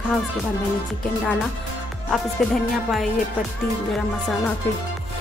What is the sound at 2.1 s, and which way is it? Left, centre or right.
A woman's voice, centre.